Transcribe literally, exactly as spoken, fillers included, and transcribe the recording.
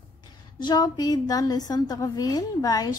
J'habite dans le centre-ville، بعيش.